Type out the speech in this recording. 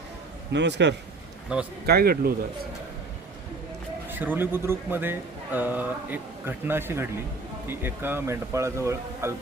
नमस्कार. नमस्कार. काय घडलं होतं आज? शिरोली बुद्रुकमध्ये एक घटना अशी घडली की एका मेंढपाळाजवळ.